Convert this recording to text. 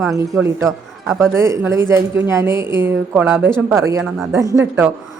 വാങ്ങിക്കോളി കേട്ടോ. അപ്പോൾ അത് നിങ്ങൾ വിചാരിക്കും ഞാൻ കൊളാബേഷൻ പറയണമെന്ന്, അതല്ല കേട്ടോ.